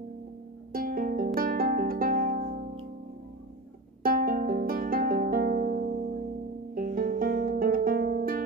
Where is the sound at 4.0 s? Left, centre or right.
Right.